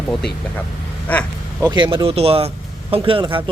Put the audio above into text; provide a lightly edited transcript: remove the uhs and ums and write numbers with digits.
ปกตินะครับอ่ะโอเคมาดูตัวห้องเครื่องนะครับ